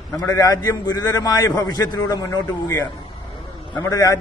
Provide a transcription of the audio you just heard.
നമ്മുടെ രാജ്യം ഗുരുതരമായ ഭവിഷ്യത്തിലൂടെ മുന്നോട്ട് പോവുകയാണ്. നമ്മുടെ രാജ്യം.